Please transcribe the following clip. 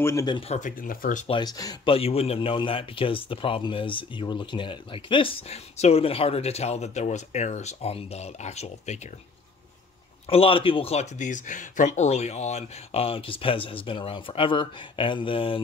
Wouldn't have been perfect in the first place, but you wouldn't have known that because the problem is you were looking at it like this, so it would have been harder to tell that there was errors on the actual figure. A lot of people collected these from early on because Pez has been around forever, and then